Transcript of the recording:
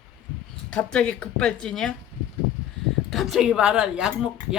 갑자기 급발진이야? 갑자기 말하 약.